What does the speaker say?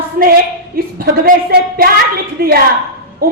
उसने इस भगवे से प्यार लिख दिया.